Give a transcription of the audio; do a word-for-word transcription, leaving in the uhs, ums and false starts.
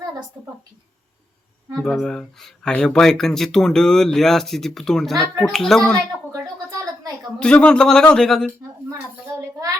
झालं असतं पाकिट. बघा, आहे बायकांची तोंड लय असते ती तोंड त्यांना आपलं डोकं कुठलं म्हण चालाय नको का? डोकं चालत नाही का मग? तुझ्या मनातलं मला गावलंय का ग? मनातलं गावलंय का?